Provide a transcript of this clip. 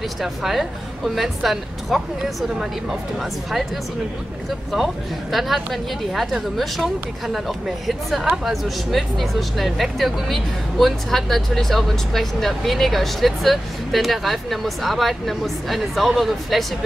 Der Fall. Und wenn es dann trocken ist oder man eben auf dem Asphalt ist und einen guten Grip braucht, dann hat man hier die härtere Mischung, die kann dann auch mehr Hitze ab, also schmilzt nicht so schnell weg der Gummi und hat natürlich auch entsprechend weniger Schlitze, denn der Reifen, der muss arbeiten, der muss eine saubere Fläche